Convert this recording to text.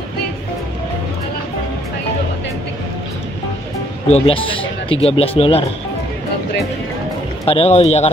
12 13 dolar. Padahal kalau di Jakarta.